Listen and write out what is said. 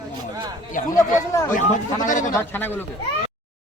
ছানাগুলোকে।